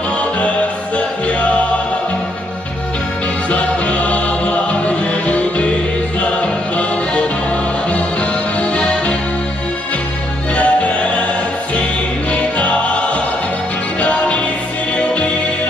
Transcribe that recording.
Nese tja, zaprava je ljubezen doma. Nebesni dar, da nisi ljubila.